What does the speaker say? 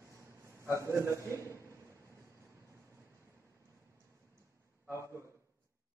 As bira lafti.